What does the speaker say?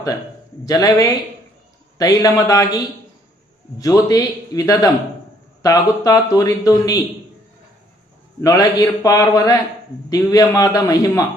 ಜಲವೇ ತೈಲಮದಾಗಿ ಜ್ಯೋತಿ ವಿಧದಂ ತಾಗುತ್ತಾ ತೋರಿದ್ದು ನೀ ನೊಳಗಿರ್ಪಾರ್ವರ ದಿವ್ಯಮಾದ ಮಹಿಮ.